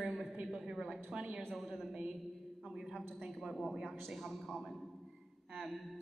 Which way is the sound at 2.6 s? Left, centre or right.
Centre.